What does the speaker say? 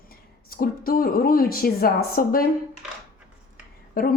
Скульптуруючі засоби.